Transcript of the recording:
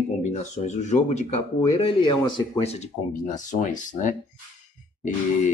Combinações. O jogo de capoeira, ele é uma sequência de combinações, né? E